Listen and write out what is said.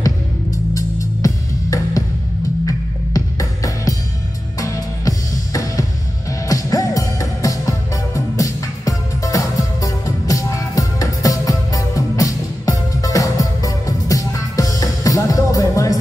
La tobe, maestro.